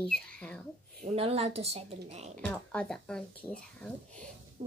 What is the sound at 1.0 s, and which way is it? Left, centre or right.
Child singing, right.